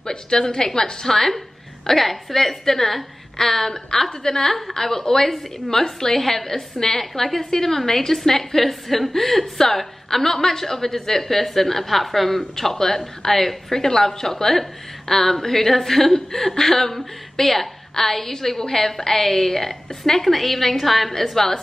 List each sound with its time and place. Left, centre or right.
0.0 s a woman's voice: left